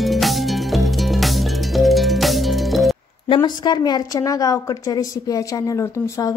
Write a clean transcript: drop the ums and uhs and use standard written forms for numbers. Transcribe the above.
नमस्कार, मी अर्चना, गावाकडच्या रेसिपी या चॅनलवर तुमचं स्वागत.